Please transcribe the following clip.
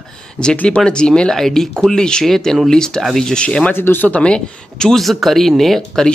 જેટલી પણ Gmail ID ખુલ્લી છે તેનું લિસ્ટ આવી જશે. એમાંથી દોસ્તો, તમે ચૂઝ કરીને કરી.